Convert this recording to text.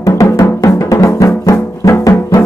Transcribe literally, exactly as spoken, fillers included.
(no speech)